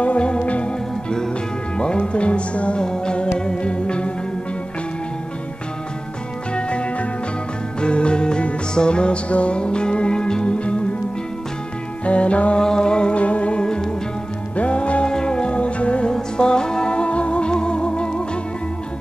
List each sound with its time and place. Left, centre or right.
0.0 s music: left
1.8 s music: left
6.5 s music: left
12.0 s music: left
12.5 s music: centre